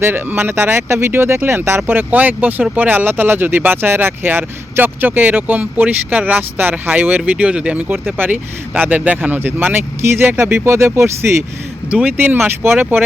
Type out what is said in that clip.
মানে তারা একটা ভিডিও দেখলেন, তারপরে কয়েক বছর পরে আল্লাহ তাআলা যদি বাঁচায় রাখে আর চকচকে এরকম পরিষ্কার রাস্তার হাইওয়ের ভিডিও যদি আমি করতে পারি, তাদের দেখানো উচিত। মানে কি যে একটা বিপদে পড়ছি, 2-3 মাস পরে পরে।